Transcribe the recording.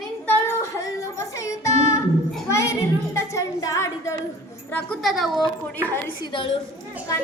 ನಿಂತಳು ಹಲ್ಲು ಮಸೆಯುತ್ತ, ವೈರಿ ರುಂಡ ಚಂಡಾಡಿದಳು, ರಕುತದ ಓಕುಡಿ ಹರಿಸಿದಳು.